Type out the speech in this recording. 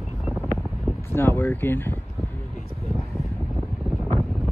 It's not working.